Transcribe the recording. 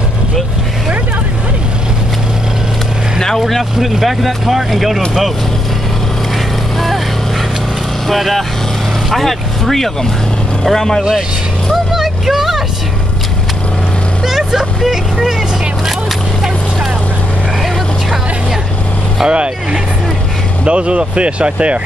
But where have you all been putting them? Now we're going to have to put it in the back of that car and go to a boat. But I had 3 of them around my legs. Oh my gosh! That's a big fish. Okay, well that was a trial run. It was a trial run, yeah. All right. Those are the fish right there.